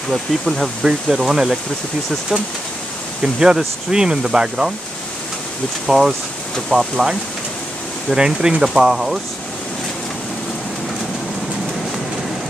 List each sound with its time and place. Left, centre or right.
0.1 s speech: centre
3.2 s speech: centre
5.9 s speech: centre